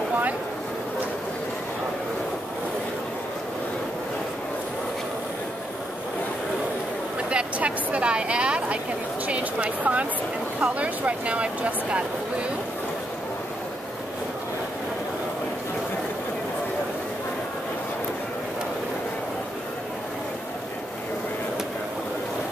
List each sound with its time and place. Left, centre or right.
7.2 s speech: centre